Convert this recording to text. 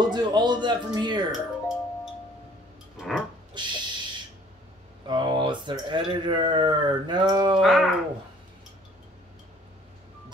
We'll do all of that from here. Shh. Oh, it's their editor. No.